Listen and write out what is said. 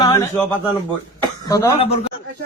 295। কত?